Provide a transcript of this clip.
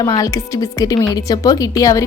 Malkist biscuit മേടിച്ചപ്പോൾ കിട്ടിയ ആ ഒരു